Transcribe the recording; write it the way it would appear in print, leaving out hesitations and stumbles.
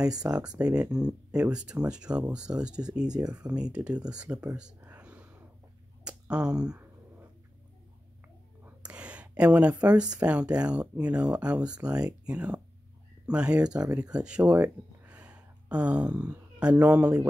Socks, they didn't, it was too much trouble, so it's just easier for me to do the slippers. And when I first found out, you know, I was like, you know, my hair's already cut short. I normally